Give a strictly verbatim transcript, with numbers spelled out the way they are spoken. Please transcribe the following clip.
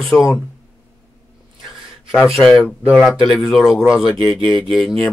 Son. Și așa dă la televizor o groază de, de, de.